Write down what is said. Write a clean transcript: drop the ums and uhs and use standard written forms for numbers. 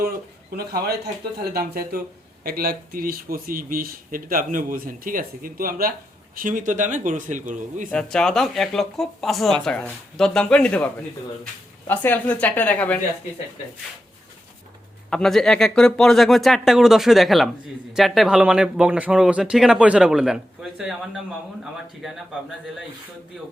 কোনো খামারে থাকতো তাহলে দাম চাইতো 1,30,000, 25, 20, এটা তো আপনিও বলছেন, ঠিক আছে। কিন্তু আমরা সীমিত দামে গরু সেল করবো, বুঝছেন? চা দাম 1,05,000 টাকা, দরদাম করে নিতে পারবে। নিতে পারবে। আজকে আলহামদুলিল্লাহ চারটা দেখাবেন। জি, আজকে চারটায়। আপনার যে এক এক করে পর্যায়ক্রমে চারটা গরু দর্শক দেখালাম, জি। চারটায় ভালো মানের বকনা সংগ্রহ করছেন। ঠিকানা পরিচয়টা বলে দেন। পরিচয়, আমার নাম মামুন, আমার ঠিকানা পাবনা জেলা ঈশ্বরদী।